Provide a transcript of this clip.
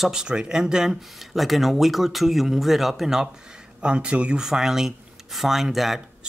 Substrate. And then, like in a week or two, you move it up and up until you finally find that.